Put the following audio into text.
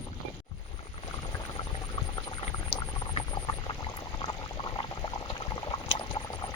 (no speech)